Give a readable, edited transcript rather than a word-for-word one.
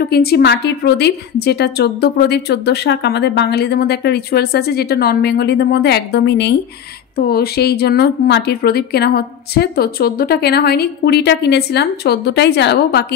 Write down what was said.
কিনছি মাটির প্রদীপ, যেটা 14 প্রদীপ 14 শাক। আমাদের বাঙালিদের মধ্যে একটা রিচুয়ালস আছে যেটা নন বেঙ্গলিদের মধ্যে একদমই নেই, তো সেই জন্য মাটির প্রদীপ কেনা হচ্ছে। তো 14টা কেনা হয়নি, 20টা কিনেছিলাম, 14টাই জ্বালাবো, বাকি।